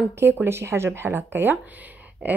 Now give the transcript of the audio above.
كيك ولا شي حاجة بحال هكايا.